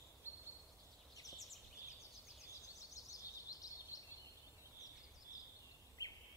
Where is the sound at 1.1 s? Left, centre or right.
Left.